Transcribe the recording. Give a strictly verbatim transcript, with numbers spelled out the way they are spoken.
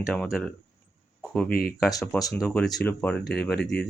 আমাদের খুবই কাজটা পছন্দ করেছিল, পরে ডেলিভারি দিয়ে।